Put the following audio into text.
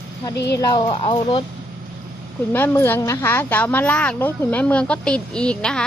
พอดีเราเอารถ คุณแม่เมืองนะคะจะเอามาลากรถคุณแม่เมืองก็ติดอีกนะคะ